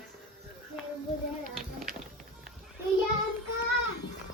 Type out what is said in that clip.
Я буде рада. Янка!